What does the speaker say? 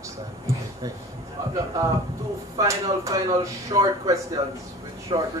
Two final short questions with short.